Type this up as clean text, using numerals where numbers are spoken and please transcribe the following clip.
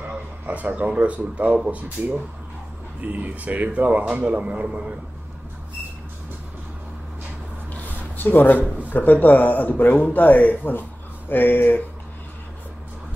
A sacar un resultado positivo y seguir trabajando de la mejor manera. Sí, con respecto a tu pregunta, bueno,